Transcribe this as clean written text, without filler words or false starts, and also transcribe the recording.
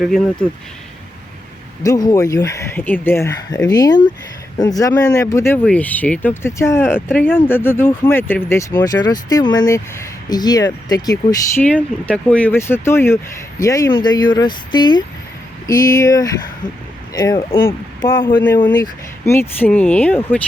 Він отут дугою іде. Він за мене буде вищий. Тобто ця троянда до 2 метрів десь може рости. В мене є такі кущі такою висотою, я їм даю рости, і пагони у них міцні, хоч.